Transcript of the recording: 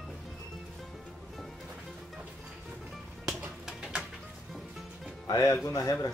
Hay algunas hembras.